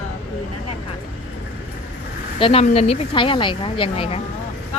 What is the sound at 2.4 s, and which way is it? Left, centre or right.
Speech, left.